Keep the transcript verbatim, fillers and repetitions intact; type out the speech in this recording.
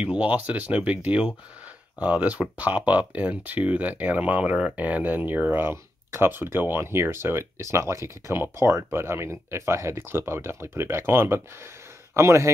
You lost it, it's no big deal. Uh, this would pop up into the anemometer, and then your uh, cups would go on here. So it, it's not like it could come apart, but I mean, if I had the clip, I would definitely put it back on. But I'm gonna hang